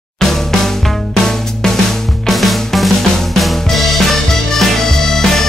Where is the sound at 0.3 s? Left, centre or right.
Centre.